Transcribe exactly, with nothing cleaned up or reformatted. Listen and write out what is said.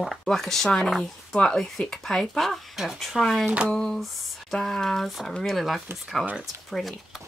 like a shiny, slightly thick paper. I have triangles, stars. I really like this colour, it's pretty.